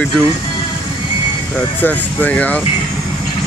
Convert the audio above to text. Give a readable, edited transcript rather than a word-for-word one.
We do. Test the thing out.